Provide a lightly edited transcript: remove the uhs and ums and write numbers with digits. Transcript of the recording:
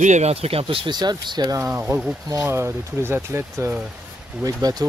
Il y avait un truc un peu spécial puisqu'il y avait un regroupement de tous les athlètes wake bateau.